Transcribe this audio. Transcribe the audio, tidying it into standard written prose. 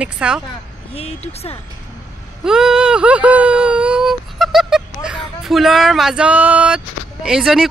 চাওক, ফুলৰ মাজত এইজনী।